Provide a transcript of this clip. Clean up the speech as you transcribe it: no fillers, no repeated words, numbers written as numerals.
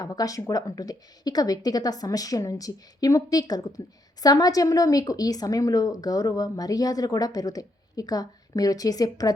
అవకాశం కూడా ఉంటుంది. ఇక వ్యక్తిగత సమస్య నుంచి విముక్తి కలుగుతుంది. సమాజంలో మీకు ఈ సమయంలో గౌరవ మర్యాదలు కూడా పెరుగుతాయి. ఇక మీరు చేసే ప్రతి